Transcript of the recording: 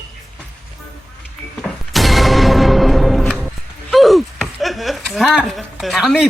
Sir, আমি।